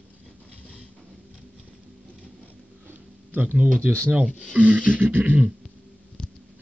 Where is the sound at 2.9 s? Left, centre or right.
Right.